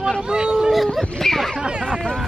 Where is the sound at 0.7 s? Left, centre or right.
Centre.